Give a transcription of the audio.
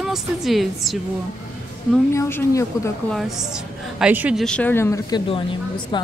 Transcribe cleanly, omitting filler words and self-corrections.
99 всего. Но у меня уже некуда класть. А еще дешевле в Меркадоне.